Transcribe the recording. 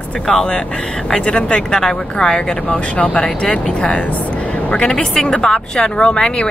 To call it. I didn't think that I would cry or get emotional, but I did because we're gonna be seeing the Babcia in Rome anyway.